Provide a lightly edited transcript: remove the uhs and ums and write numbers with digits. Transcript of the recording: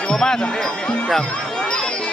สิบ่มาจังนี้ ครับ